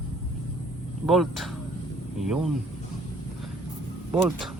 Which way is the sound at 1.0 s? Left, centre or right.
Centre.